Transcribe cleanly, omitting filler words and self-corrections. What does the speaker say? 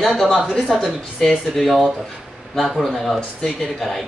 なんかまあふるさとに帰省するよとか、まあコロナが落ち着いてるから。